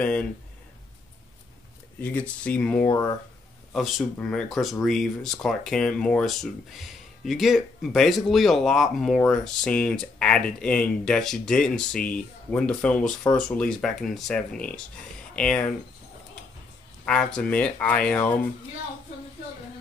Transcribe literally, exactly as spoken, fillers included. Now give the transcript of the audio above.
And you get to see more of Superman, Chris Reeve, Clark Kent, more. You get basically a lot more scenes added in that you didn't see when the film was first released back in the seventies. And I have to admit, I am.